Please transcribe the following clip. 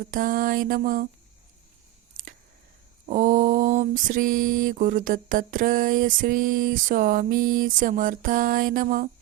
नमः. ओम श्री गुरुदत्तात्रय श्री स्वामी समर्थाय नमः.